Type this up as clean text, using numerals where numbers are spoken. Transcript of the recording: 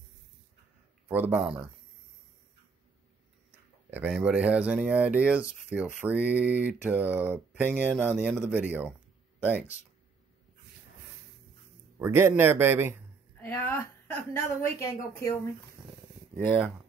For the bomber. If anybody has any ideas, feel free to ping in on the end of the video. Thanks. We're getting there, baby. Yeah, another week ain't gonna kill me. Yeah.